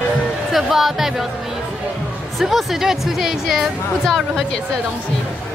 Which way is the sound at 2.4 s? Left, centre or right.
Centre.